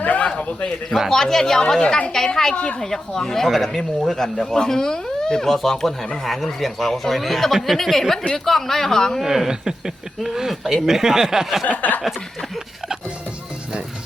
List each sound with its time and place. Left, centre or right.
0.0 s a man's voice: left
0.3 s a sound: left
1.1 s speech: centre
3.4 s speech: centre
9.2 s speech: centre
11.6 s a sound: left